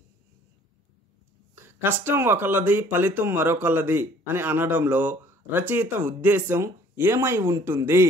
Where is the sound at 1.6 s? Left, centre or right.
Centre.